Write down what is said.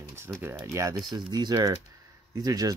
Look at that. Yeah, these are just